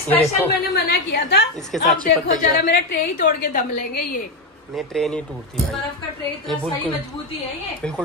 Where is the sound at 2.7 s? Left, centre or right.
Left.